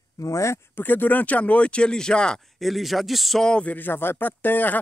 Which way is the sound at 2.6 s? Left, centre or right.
Centre.